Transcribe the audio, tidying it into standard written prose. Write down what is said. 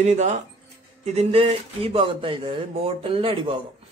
ഇനിതാ ഇതിന്റെ ഈ ഭാഗത്തായി, അതായത് ബോട്ടിലിന്റെ അടിഭാഗം.